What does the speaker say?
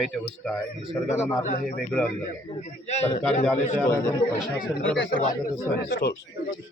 वाईट अवस्था आहे. निसर्गानं मारलं हे वेगळं अलग आहे. सरकार द्यायला तयार आहे, पण प्रशासन जर असं वागत असेल.